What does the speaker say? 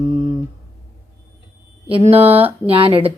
ഇന്ന് ഞാൻ.